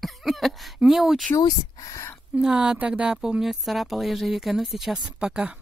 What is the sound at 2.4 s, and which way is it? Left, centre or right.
Speech, centre.